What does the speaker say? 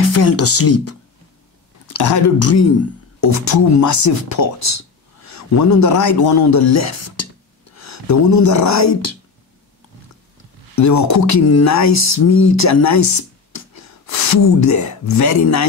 Fell asleep, I had a dream of two massive pots, one on the right, one on the left. The one on the right, they were cooking nice meat and nice food there, very nice.